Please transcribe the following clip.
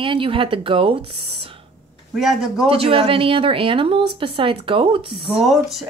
And you had the goats. We had the goats. Did you have any other animals besides goats? Goats.